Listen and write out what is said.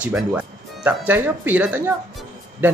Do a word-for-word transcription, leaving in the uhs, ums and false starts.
Banduan. Tak percaya, pergilah tanya. Dan